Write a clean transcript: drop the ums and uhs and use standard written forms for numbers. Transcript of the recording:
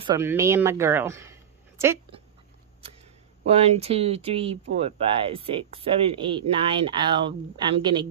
For me and my girl. That's it. 1, 2, 3, 4, 5, 6, 7, 8, 9. I'm going to